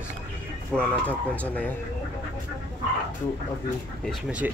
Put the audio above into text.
पुराना था, कौन सा नया। तो अभी इसमें से।